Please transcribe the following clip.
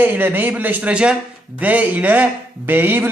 ile neyi birleştireceksin? D ile B'yi.